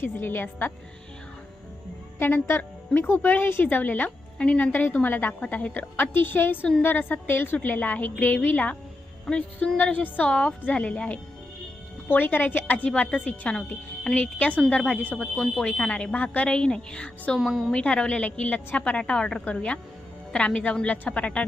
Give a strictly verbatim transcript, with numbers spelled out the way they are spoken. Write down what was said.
शिजलेले असतात. त्यानंतर मी खूप वेळ हे शिजवलेलं आणि नंतर हे तुम्हाला दाखवत आहे. तर अतिशय सुंदर असा तेल सुटलेला आहे ग्रेव्हीला आणि सुंदर असे सॉफ्ट झालेले आहे. पोळी करायची अजिबातच इच्छा नव्हती आणि इतक्या सुंदर भाजीसोबत कोण पोळी खाणार आहे, भाकरही नाही. सो मग मी ठरवलेलं की लच्छा पराठा ऑर्डर करूया. तर आम्ही जाऊन लच्छा पराठा.